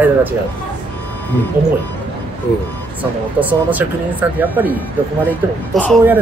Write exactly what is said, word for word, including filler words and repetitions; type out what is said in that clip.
イドが違う。うん。重い。うん。その塗装の職人さんってやっぱりどこまで行っても塗装をやる。